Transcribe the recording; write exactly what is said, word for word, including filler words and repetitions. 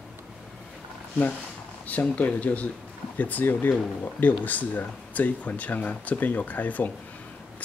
那相对的就是也只有六五六五四啊这一款枪啊，这边有开缝。